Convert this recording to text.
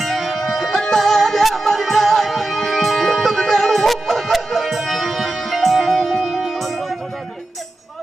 અત્યારે મારી નાખ. તને.